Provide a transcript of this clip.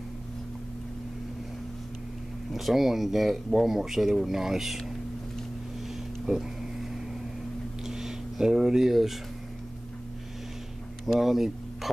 Someone at Walmart said they were nice. But there it is. Well, let me